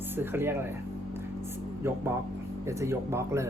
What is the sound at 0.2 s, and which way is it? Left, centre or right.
Speech, centre.